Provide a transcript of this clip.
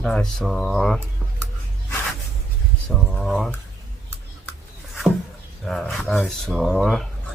ได้สอง สอง ได้สอง